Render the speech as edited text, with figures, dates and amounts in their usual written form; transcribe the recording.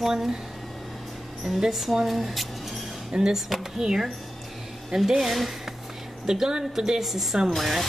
One, and this one, and this one here. And then the gun for this is somewhere. I